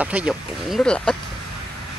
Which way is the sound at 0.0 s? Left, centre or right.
Centre.